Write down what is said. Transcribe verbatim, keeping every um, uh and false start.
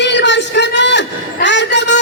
İl Başkanı Erdem.